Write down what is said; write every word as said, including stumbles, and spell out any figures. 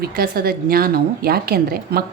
ವಿಕಾಸದ ಜ್ಞಾನವು ಯಾಕೆಂದರೆ.